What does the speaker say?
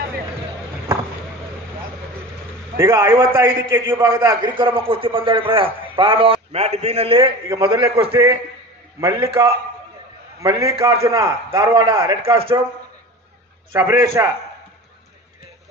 ಈಗ 55 ಕೆಜಿ ವಿಭಾಗದ ಗ್ರೀಕರಮ ಕುಸ್ತಿ ಪಂದ್ಯಾವಳಿ ಪ್ರಾರಂಭ. ಮ್ಯಾಟ್ ಬಿ ನಲ್ಲಿ ಈಗ ಮೊದಲನೇ ಕುಸ್ತಿ ಮಲ್ಲಿಕಾರ್ಜುನ ಧಾರವಾಡ ರೆಡ್ ಕಾಸ್ಟ್ಯೂಮ್, ಶಬರೀಶ.